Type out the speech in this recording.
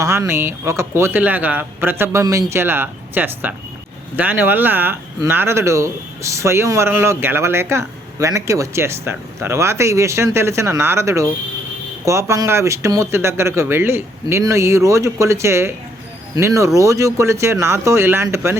మొహాన్ని ఒక కోతిలాగా ప్రతిబింబించేలా చేస్తాడు. దానివల్ల నారదుడు స్వయంవరంలో గెలవలేక వెనక్కి వచ్చేస్తాడు. తర్వాత ఈ విషయం తెలిసిన నారదుడు కోపంగా విష్ణుమూర్తి దగ్గరకు వెళ్ళి, నిన్ను రోజు కొలిచే నాతో ఇలాంటి పని